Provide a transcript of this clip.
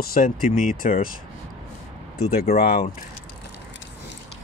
Centimeters to the ground.